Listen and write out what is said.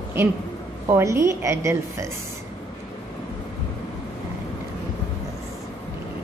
In polyadelphous.